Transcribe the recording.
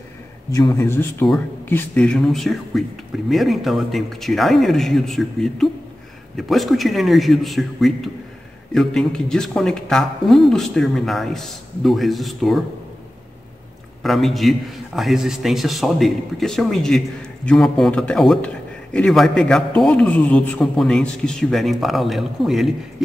De um resistor que esteja num circuito. Primeiro, então, eu tenho que tirar a energia do circuito. Depois que eu tiro a energia do circuito, eu tenho que desconectar um dos terminais do resistor para medir a resistência só dele. Porque se eu medir de uma ponta até outra, ele vai pegar todos os outros componentes que estiverem em paralelo com ele.